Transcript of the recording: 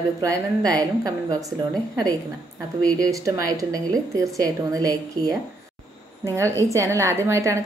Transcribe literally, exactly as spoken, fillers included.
അഭിപ്രായം എന്തായാലും കമൻറ്റ് ബോക്സിലൂടെ അറിയിക്കണം. അപ്പോൾ വീഡിയോ ഇഷ്ടമായിട്ടുണ്ടെങ്കിൽ തീർച്ചയായിട്ടും ഒന്ന് ലൈക്ക് ചെയ്യുക. നിങ്ങൾ ഈ ചാനൽ ആദ്യമായിട്ടാണ്